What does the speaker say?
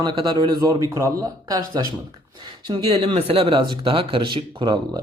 Ana kadar öyle zor bir kuralla karşılaşmadık. Şimdi gelelim mesela birazcık daha karışık kurallara.